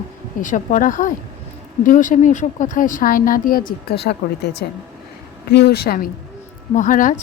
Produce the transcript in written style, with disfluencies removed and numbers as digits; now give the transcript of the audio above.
এসব পড়া হয়? গৃহস্বামী ওসব কথায় সায় না দিয়া জিজ্ঞাসা করিতেছেন। গৃহস্বামী: মহারাজ।